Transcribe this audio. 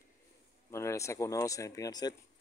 Manuel saca 1-2 en el primer set.